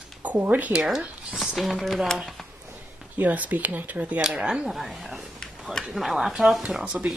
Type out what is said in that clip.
Cord here, standard USB connector at the other end that I have plugged into my laptop. Could also be